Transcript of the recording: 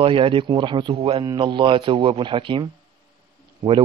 عليكم ورحمته وأن الله تواب حكيم. ولو.